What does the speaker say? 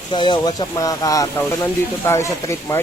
So, yo, what's up mga kahataw? So, nandito tayo sa Treat Mart.